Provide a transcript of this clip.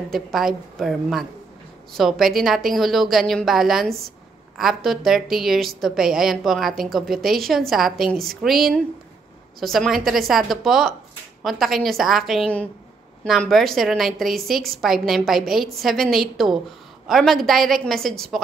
25 per month. So, pwede nating hulugan yung balance up to 30 years to pay. Ayan po ang ating computation sa ating screen. So, sa mga interesado po, kontakin nyo sa aking number 0936-5958-782 or mag-direct message po.